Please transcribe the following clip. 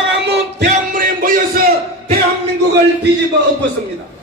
광화문 대한문에 모여서 대한민국을 뒤집어 엎었습니다.